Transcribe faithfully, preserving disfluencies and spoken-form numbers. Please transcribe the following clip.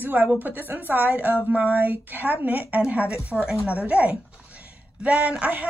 I will put this inside of my cabinet and have it for another day. Then I have